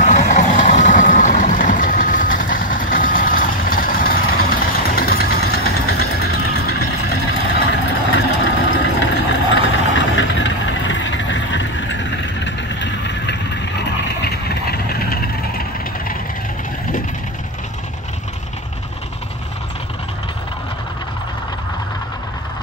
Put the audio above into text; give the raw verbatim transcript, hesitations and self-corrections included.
(no speech)